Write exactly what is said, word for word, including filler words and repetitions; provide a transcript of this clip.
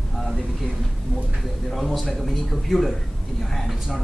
Uh, they became more, they're almost like a mini computer in your hand. It's not